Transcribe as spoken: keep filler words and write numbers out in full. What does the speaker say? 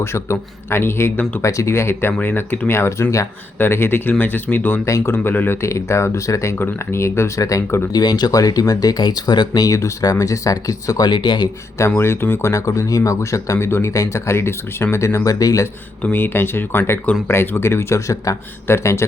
शकतो. आणि हे एकदम तुपाचे दिवे आहेत, त्यामुळे नक्की तुम्ही आवर्जून घ्या. तर हे देखील म्हणजेच मी दोन ताईंकडून बोलवले होते, एकदा दुसऱ्या ताईंकडून आणि एकदा दुसऱ्या ताईंकडून. दिव्यांच्या क्वालिटीमध्ये काहीच फरक नाही आहे, दुसरा म्हणजे सारखीच क्वालिटी आहे, त्यामुळे तुम्ही कोणाकडूनही मागू शकता. मी दोन्ही ताईंचा खाली डिस्क्रिप्शनमध्ये नंबर देईलच, तुम्ही त्यांच्याशी कॉन्टॅक्ट करून प्राईस वगैरे विचारू शकता. तर त्यांच्या.